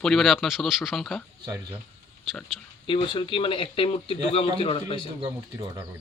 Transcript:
পরিবারে আপনার সদস্য সংখ্যা? চারজন। চারজন। এই বছর কি মানে একটাই মূর্তি, দুর্গা মূর্তির অর্ডার পাইছেন? দুর্গা মূর্তির অর্ডার।